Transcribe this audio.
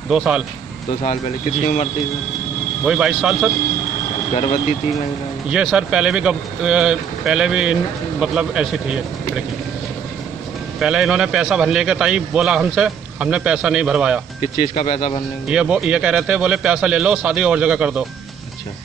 2 साल। 2 साल पहले। कितनी उम्र थी? वही 22 साल सर। गर्भवती थी महिला? ये सर पहले भी मतलब ऐसी थी ये लड़की। पहले इन्होंने पैसा भरने के ताई बोला हमसे, हमने पैसा नहीं भरवाया। किस चीज़ का पैसा भरने? ये कह रहे थे, बोले पैसा ले लो, शादी और जगह कर दो। अच्छा।